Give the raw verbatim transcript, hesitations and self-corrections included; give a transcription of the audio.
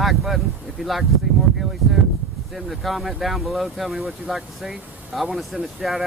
Like button if you'd like to see more ghillie suits. Send a comment down below, tell me what you'd like to see. I want to send a shout out.